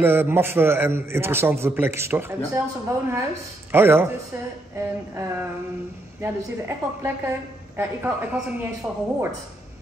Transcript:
Maffe en interessante plekjes, toch? We hebben zelfs een woonhuis Oh ja. tussen. En ja, er zitten echt wel plekken. Ja, ik had er niet eens van gehoord.